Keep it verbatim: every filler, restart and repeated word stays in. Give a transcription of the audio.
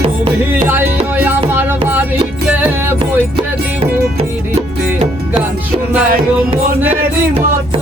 তুমি আইও আমার বাড়িতে, বইতে দিব পিরিতে, গান শোনাইব মনেরই মতো।